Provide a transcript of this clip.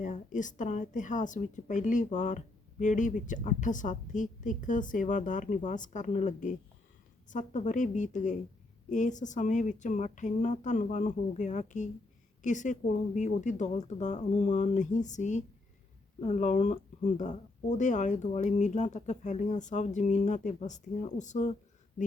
ਇਸ ਤਰ੍ਹਾਂ ਇਤਿਹਾਸ ਵਿੱਚ ਪਹਿਲੀ ਵਾਰ ਬੇੜੀ ਵਿੱਚ ਅੱਠ ਸਾਥੀ ਤੇ ਇੱਕ ਸੇਵਾਦਾਰ ਨਿਵਾਸ ਕਰਨ ਲੱਗੇ। 7 ਵਰ੍ਹੇ ਬੀਤ ਗਏ। ਇਸ ਸਮੇਂ ਵਿੱਚ ਮੱਠ ਇੰਨਾ ਧਨਵਾਨ ਹੋ ਗਿਆ ਕਿ ਕਿਸੇ ਕੋਲੋਂ ਵੀ ਉਹਦੀ ਦੌਲਤ ਦਾ ਅਨੁਮਾਨ ਨਹੀਂ ਸੀ ਲਾਉਣ ਹੁੰਦਾ। ਉਹਦੇ ਆਲੇ-ਦੁਆਲੇ ਮੀਲਾਂ ਤੱਕ ਫੈਲੀਆਂ ਸਭ ਜ਼ਮੀਨਾਂ ਤੇ ਬਸਤੀਆਂ ਉਸ ਦੀ।